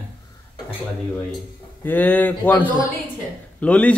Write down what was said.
એ કોણ છે? લોલી છે. લોલી.